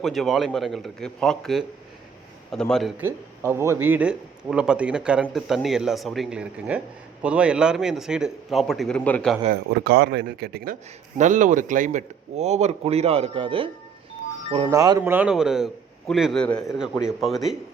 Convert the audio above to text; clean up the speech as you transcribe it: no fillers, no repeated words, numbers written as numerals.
கொஞ்சம் வாழை மரங்கள் இருக்குது, பாக்கு அந்த மாதிரி இருக்குது. அவ்வளோ வீடு உள்ளே பார்த்தீங்கன்னா கரண்ட்டு, தண்ணி எல்லா சௌகரியங்களும் இருக்குங்க. பொதுவாக எல்லாருமே இந்த சைடு ப்ராப்பர்ட்டி விரும்புறதுக்காக ஒரு காரணம் என்னென்னு கேட்டிங்கன்னா, நல்ல ஒரு கிளைமேட், ஓவர் குளிராக இருக்காது, ஒரு நார்மலான ஒரு குளிர் இருக்கக்கூடிய பகுதி.